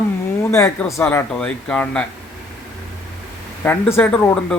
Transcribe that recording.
3 acre സ്ഥലം കേട്ടോ ഈ കാണുന്ന. രണ്ട് സൈഡ് റോഡുണ്ട്.